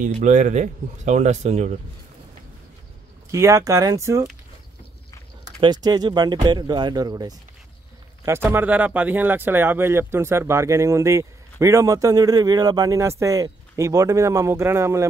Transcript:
ఇది బ్లోయర్దే సౌండ్ వస్తుంది చూడు. Kia Carens prestige బండి పేరు. డోర్ కూడా వేసి. కస్టమర్ ధర 15,50,000 చెప్తుంది సార్, బార్గెనింగ్ ఉంది. వీడియో మొత్తం చూడు. వీడియోలో బండి నస్తే ఈ బోర్డు మీద మా ముగ్గురు.